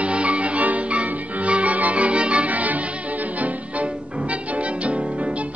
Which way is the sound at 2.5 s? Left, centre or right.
Right.